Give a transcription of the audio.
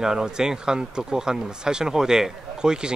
前半と後半でも最初の方で攻撃陣。